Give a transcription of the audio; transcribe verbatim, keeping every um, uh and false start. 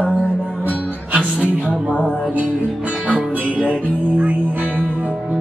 हस्ती हमारी खोने लगी।